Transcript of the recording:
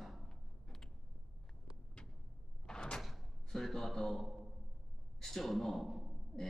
それとあと、市長の、